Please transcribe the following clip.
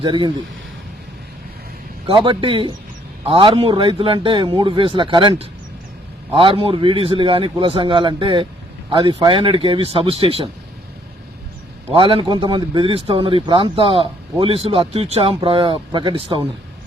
జరిగింది. కాబట్టి ఆర్మూర్ రైతులంటే 3 ఫేసుల కరెంట్, ఆర్మూర్ వీడీసీలు కానీ కుల సంఘాలంటే అది 500 kV sub station. వాళ్ళని కొంతమంది బెదిరిస్తూ ఉన్నారు. ఈ ప్రాంత పోలీసులు అత్యుత్సాహం ప్రకటిస్తూ ఉన్నారు.